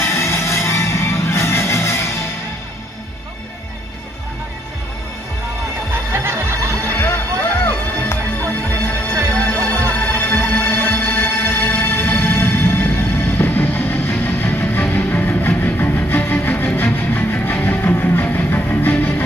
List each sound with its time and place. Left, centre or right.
0.0 s music: left
6.1 s music: right
6.9 s music: left